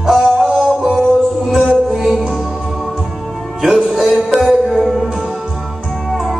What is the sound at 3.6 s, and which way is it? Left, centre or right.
Music, centre.